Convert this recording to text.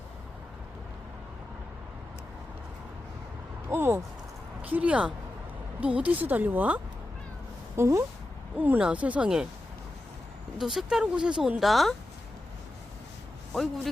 어머, 규리야, 너 어디서 달려와? 어? 어머나 세상에. 너 색다른 곳에서 온다? 어이구, 우리.